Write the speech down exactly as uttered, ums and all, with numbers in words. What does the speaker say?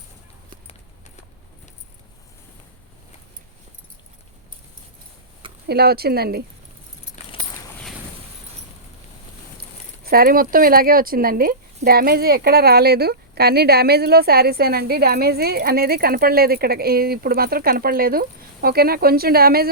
ఇలా వచ్చిందండి. శారీ మొత్తం ఇలాగే వచ్చిందండి. డ్యామేజ్ ఎక్కడ రాలేదు, కానీ డ్యామేజ్లో శారీసేనండి. డ్యామేజ్ అనేది కనపడలేదు ఇక్కడ, ఇప్పుడు మాత్రం కనపడలేదు. ఓకేనా? కొంచెం డ్యామేజ్.